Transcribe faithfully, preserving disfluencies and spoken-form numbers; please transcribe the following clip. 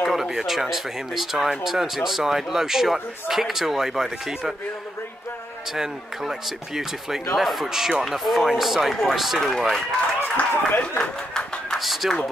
Got to be a chance for him this time. Turns inside, low shot, kicked away by the keeper. Ten collects it beautifully. Left foot shot and a fine save by Sidaway. Still the